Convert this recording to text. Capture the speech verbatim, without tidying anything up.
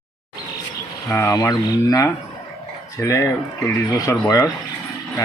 হ্যাঁ, আমার মুন্না ছেলে, চল্লিশ বছর বয়স।